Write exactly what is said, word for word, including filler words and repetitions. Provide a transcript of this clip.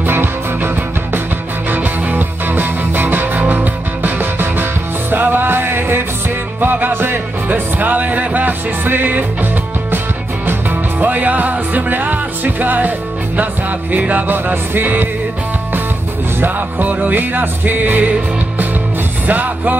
Вставай і всім покажи, де ставити перший слід. Твоя земля чекає на захід або на схід, з заходу і на схід, з заходу.